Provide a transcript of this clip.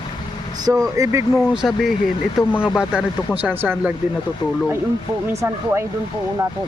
So, ibig mong sabihin, itong mga bata nito kung saan-saan lang din natutulog. Ay, yun po, minsan po ay doon po.